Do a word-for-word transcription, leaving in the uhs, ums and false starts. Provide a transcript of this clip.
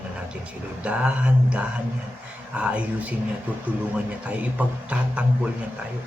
Na natin si Lord. Dahan-dahan yan. Aayusin niya, tutulungan niya tayo, ipagtatanggol niya tayo.